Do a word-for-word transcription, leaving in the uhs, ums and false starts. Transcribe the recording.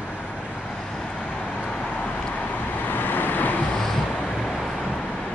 (no speech)